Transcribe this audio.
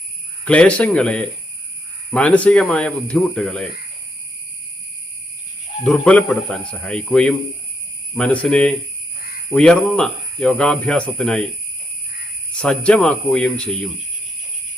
ക്ലേശങ്ങളെ, മാനസികമായ ബുദ്ധിമുട്ടുകളെ ദുർബലപ്പെടുത്താൻ സഹായിക്കുകയും മനസ്സിനെ ഉയർന്ന യോഗാഭ്യാസത്തിനായി സജ്ജമാക്കുകയും ചെയ്യും.